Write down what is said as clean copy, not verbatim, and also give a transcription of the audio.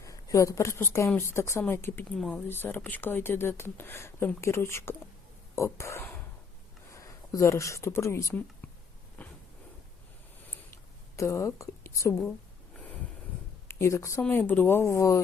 Все, а тепер спускаємося так само, як і піднімались. Зараз почекайте, де там кірочка. Оп. Зараз що тепер візьму. Так, і це було. І так само я будував.